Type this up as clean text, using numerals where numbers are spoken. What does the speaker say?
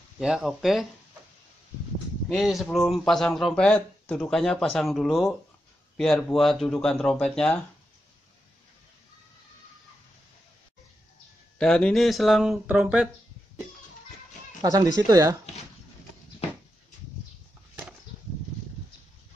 Ya, oke. Ini sebelum pasang trompet, dudukannya pasang dulu biar buat dudukan trompetnya. Dan ini selang trompet pasang di situ ya.